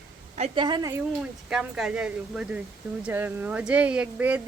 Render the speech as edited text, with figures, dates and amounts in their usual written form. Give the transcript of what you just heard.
અત્યારે હે ને એવું જ કામકાજ આવેલું બધું. હું હજે એક બે.